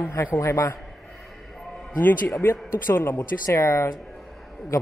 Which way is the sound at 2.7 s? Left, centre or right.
Left.